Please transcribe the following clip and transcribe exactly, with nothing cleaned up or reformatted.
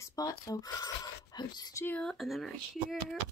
Spot. So hold still, and then right here.